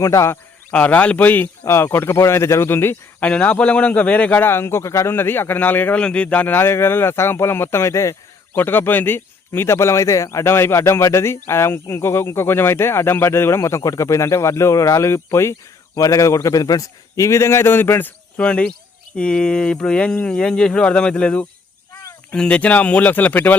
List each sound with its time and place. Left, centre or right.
0.0 s speech: left
0.7 s speech: left
1.6 s speech: left
3.2 s speech: left
4.4 s speech: left
6.0 s speech: centre
6.6 s speech: left
8.5 s speech: left
9.5 s speech: left
10.4 s speech: left
16.0 s a man's voice: left
18.3 s speech: centre